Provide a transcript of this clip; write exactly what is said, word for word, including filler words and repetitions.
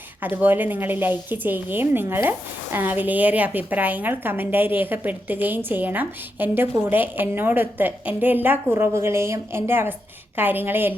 അതുപോലെ നിങ്ങൾ ലൈക്ക് ചെയ്യുകയും നിങ്ങൾ വിലയേറിയ അഭിപ്രായങ്ങൾ കമൻറ്റായി രേഖപ്പെടുത്തുകയും ചെയ്യണം. എന്റെ കൂടെ എന്നോടൊത്ത് എന്റെ എല്ലാ കുറവുകളെയും എന്റെ അവസ് കാര്യങ്ങളെ.